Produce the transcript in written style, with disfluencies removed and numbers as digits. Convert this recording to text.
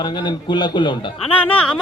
పరంగా నేను కుల్ల కుల్ల ఉంటా. అన్న అన్న.